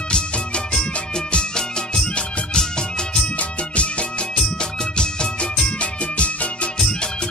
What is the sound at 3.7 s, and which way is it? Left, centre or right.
Music, left.